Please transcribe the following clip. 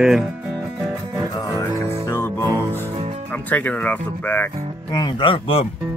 In. Oh, I can feel the bones. I'm taking it off the back. That's good.